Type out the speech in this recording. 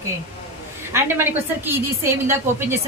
Okay, and మనకి వచ్చేసరికి ఇది సేమ్ ఇందాక ఓపెన్ చేసిన.